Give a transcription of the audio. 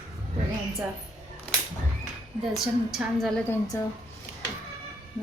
तर यांचा दर्शन छान झालं त्यांचं.